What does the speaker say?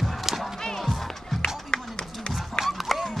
All we wanted to do was party.